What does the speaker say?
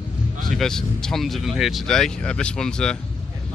See, there's tons of them here today. This one's a